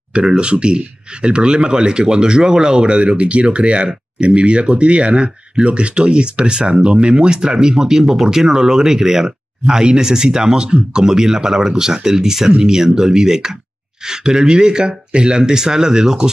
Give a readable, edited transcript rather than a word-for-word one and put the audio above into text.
Pero en lo sutil. El problema cuál es que cuando yo hago la obra de lo que quiero crear en mi vida cotidiana, lo que estoy expresando me muestra al mismo tiempo por qué no lo logré crear. Ahí necesitamos, como bien la palabra que usaste, el discernimiento, el viveka. Pero el viveka es la antesala de dos cosas.